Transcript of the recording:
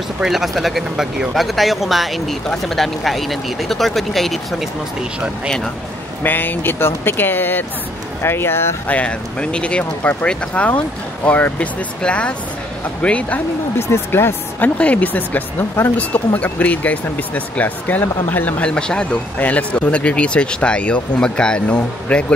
Super lakas talaga ng bagyo. Bago tayo kumain dito, kasi madaming kainan dito, itutour ko din kayo dito sa mismong station. Ayan, oh. Meron ditong tickets area. Ayan, mamimili kayo kung corporate account or business class. Upgrade. Ah, may mga business class. Ano kaya yung business class, no? Parang gusto kong mag-upgrade, guys, ng business class. Kaya lang baka mahal na mahal masyado. Ayan, let's go. So, nagre-research tayo kung magkano. Regular.